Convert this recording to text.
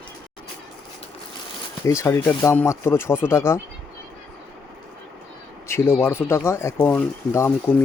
এই শাড়িটার দাম মাত্র 600 টাকা, ছিল 1200 টাকা, এখন দাম কমিয়ে।